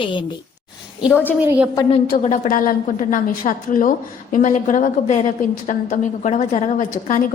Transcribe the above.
చేయండి. ఈరోజు మీరు ఎప్పటి నుంచో గొడవపడాలనుకుంటున్న మీ శత్రువులు మిమ్మల్ని గొడవకు ప్రేరేపించడంతో మీకు గొడవ జరగవచ్చు. కానీ